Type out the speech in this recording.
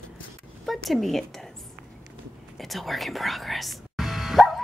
But to me it does. It's a work in progress.